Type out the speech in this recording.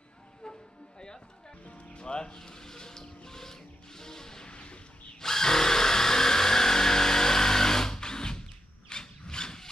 What?